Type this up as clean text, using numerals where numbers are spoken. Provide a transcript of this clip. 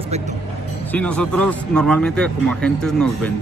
Aspecto. Sí, nosotros normalmente como agentes nos vendemos.